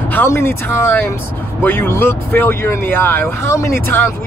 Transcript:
How many times will you look failure in the eye? How many times will